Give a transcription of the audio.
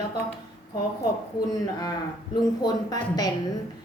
แล้วก็ขอขอบคุณ ลุงพลป้าแตน